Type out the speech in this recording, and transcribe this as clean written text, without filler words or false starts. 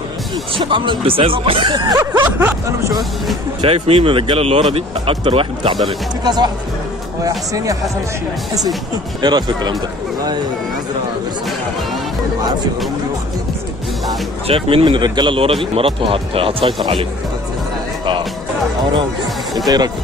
شايف عامله. بس أنا مش واقف. شايف مين من الرجالة اللي ورا دي أكتر واحد بتاع بنات؟ في كذا واحد، هو يا حسين يا حسن الشيخ. حسين. إيه رأيك في الكلام ده؟ والله نظرة غير صحيحة تماما، ما أعرفش غير أمي وأختي بنت عمي. شايف مين من الرجالة اللي ورا دي مراته هتسيطر عليه؟ آه. آه راجل. انت إيه رأيك؟